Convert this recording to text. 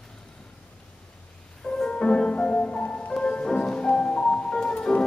(no speech)